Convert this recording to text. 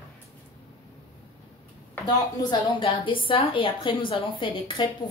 Donc, nous allons garder ça et après, nous allons faire des crêpes pour